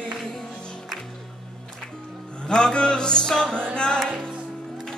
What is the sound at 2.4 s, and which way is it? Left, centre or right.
Music, left.